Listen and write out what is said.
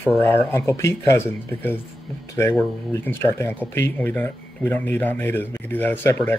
For our Uncle Pete cousins, because today we're reconstructing Uncle Pete and we don't need Aunt Nada's. We can do that a separate.